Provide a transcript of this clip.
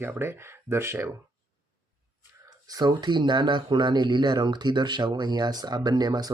આપણે દર્શાવ્યો. સૌથી નાના ખૂણાને લીલા રંગથી દર્શાવો. અહીં આ બંનેમાં.